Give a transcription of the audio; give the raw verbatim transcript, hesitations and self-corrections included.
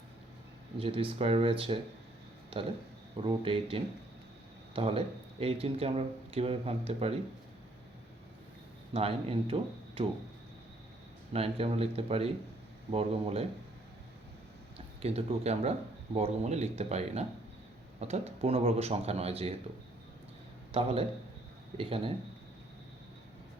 যেহেতু স্কোয়ার রয়েছে তাহলে রুট এইটিন। তাহলে এইটিনকে আমরা কীভাবে ভাঙতে পারি? Nine into two. নাইনকে আমরা লিখতে পারি বর্গমূলে, কিন্তু টুকে আমরা বর্গমূলে লিখতে পারি না, অর্থাৎ পূর্ণবর্গ সংখ্যা নয় যেহেতু। তাহলে এখানে।